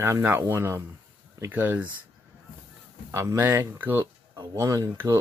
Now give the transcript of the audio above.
I'm not one of them, because a man can cook, a woman can cook.